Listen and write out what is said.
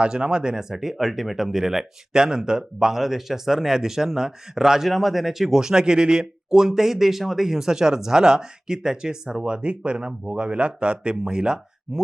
राजीनामा देण्यासाठी अल्टिमेटम दिलेला आहे. त्यानंतर बांगलादेशच्या सरन्यायाधीशांना राजीनामा देण्याची घोषणा केलेली आहे. कोणत्याही देशामध्ये हिंसाचार झाला की त्याचे सर्वाधिक परिणाम भोगावे लागतात ते महिला,